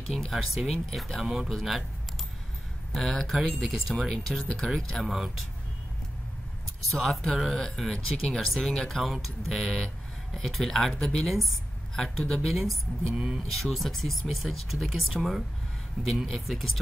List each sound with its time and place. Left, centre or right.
0.1 s speech: centre
1.2 s speech: centre
1.5 s speech: centre
2.9 s speech: centre
6.9 s speech: centre
11.2 s speech: centre
13.1 s speech: centre
13.5 s speech: centre